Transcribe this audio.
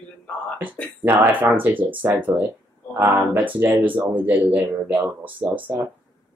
You did not. No, I found tickets, thankfully. But today was the only day that they were available still, so.